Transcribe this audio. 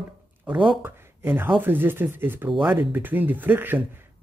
rock and half resistance is provided between the friction.